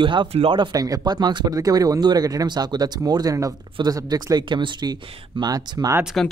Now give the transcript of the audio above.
You have lot of time. 70 marks ಬರೋದಕ್ಕೆ ಬರೀ 1.5 ಗಂಟೆ ಟೈಮ್ ಸಾಕು. That's more than enough for the subjects like chemistry, maths. ಮ್ಯಾಥ್ಸ್ಗಂತೂ.